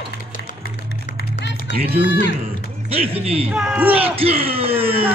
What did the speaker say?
And your winner, Anthony Rucker!